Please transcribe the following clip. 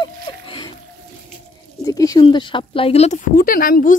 যে কি সুন্দর শাপলা, এগুলো তো ফুটে না, আমি।